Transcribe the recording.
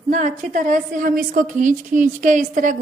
ना अच्छी तरह से हम इसको खींच खींच के इस तरह।